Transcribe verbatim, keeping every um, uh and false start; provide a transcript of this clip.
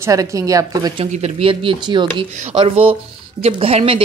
अच्छा रखेंगे, आपके बच्चों की तरबियत भी अच्छी होगी और वो जब घर में।